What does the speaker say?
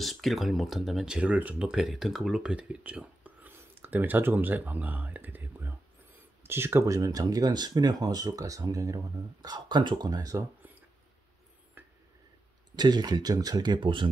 습기를 관리 못한다면 재료를 좀 높여야 돼요. 등급을 높여야 되겠죠. 그 다음에 자주검사의 강화 이렇게 되어 있고요. 70가 보시면 장기간 습윤의 황화수소 가스 환경이라고 하는 가혹한 조건 하에서 체질 결정, 설계, 보증.